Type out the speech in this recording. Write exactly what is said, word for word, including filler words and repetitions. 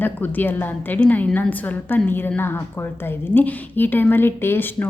ಕುದಿಯಲ್ಲ ಅಂತೇಳಿ ನಾನು ಇನ್ನೊಂದು ಸ್ವಲ್ಪ ನೀರನ್ನು ಹಾಕ್ಕೊಳ್ತಾ ಇದ್ದೀನಿ. ಈ ಟೈಮಲ್ಲಿ ಟೇಸ್ಟ್.